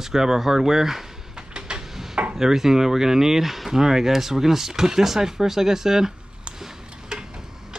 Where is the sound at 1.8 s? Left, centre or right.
Centre.